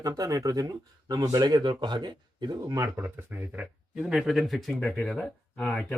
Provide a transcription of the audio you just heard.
Nitrogen ನಮ್ಮ ಬೆಳೆಗೆ ದೊರಕೋ ಹಾಗೆ ಇದು ಮಾಡಿಕೊಡುತ್ತೆ ಸ್ನೇಹಿತರೆ. ಇದು ನೈಟ್ರೋಜನ್ ಫಿಕ್ಸಿಂಗ್ ಬ್ಯಾಕ್ಟೀರಿಯಾದ.